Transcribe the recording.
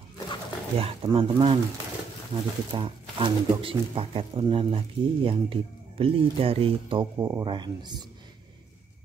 Ya teman-teman, mari kita unboxing paket online lagi yang dibeli dari toko Orange.